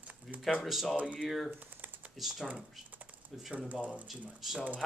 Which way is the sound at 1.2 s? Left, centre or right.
Centre.